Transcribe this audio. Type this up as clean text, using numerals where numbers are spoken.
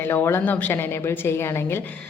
All എന്ന option enable ചെയ്യുകയാണെങ്കിൽ.